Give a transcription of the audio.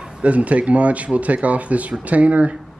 Doesn't take much. We'll take off this retainer.